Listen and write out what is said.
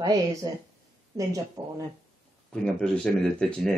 Paese del Giappone. Quindi hanno preso i semi del tè cinese.